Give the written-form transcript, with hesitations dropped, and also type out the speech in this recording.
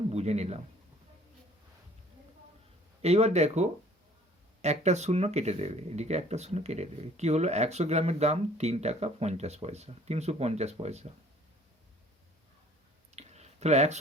বুঝে নিলাম। এইবার দেখো, একটা শূন্য কেটে দেবে, এদিকে একটা শূন্য কেটে দেবে, কি হলো? 100 গ্রামের দাম 3 টাকা 50 পয়সা, 350 পয়সা। তাহলে 100